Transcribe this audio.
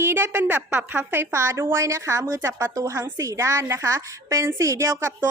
นี้ได้เป็นแบบปรับพับไฟฟ้าด้วยนะคะ มือจับประตูทั้ง 4 ด้านนะคะ เป็นสีเดียวกับตัว